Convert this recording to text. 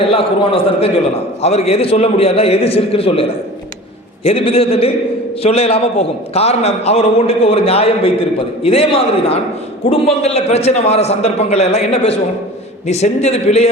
எல்லா குர்ஆன் வசனத்தையும் சொல்லலாம். அவருக்கு எது சொல்ல முடியாதுன்னா எது சிறுக்குன்னு சொல்லலாம், எது பிதத்துன்னு சொல்ல இல்லாமல் போகும். காரணம், அவர் ஒவ்வொன்றுக்கு ஒரு நியாயம் வைத்திருப்பது. இதே மாதிரி தான் குடும்பங்களில் பிரச்சனை வார சந்தர்ப்பங்கள் எல்லாம் என்ன பேசுவாங்க, நீ செஞ்சது பிழையா.